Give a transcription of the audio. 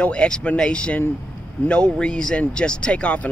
No explanation, no reason, just take off and